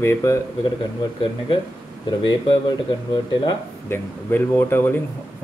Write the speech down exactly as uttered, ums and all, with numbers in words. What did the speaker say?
Vapour එකට convert කරන එක. ඒතර වේපර් වලට කන්වර්ට් වෙලා දැන් වෙල් වෝටර් වලින්.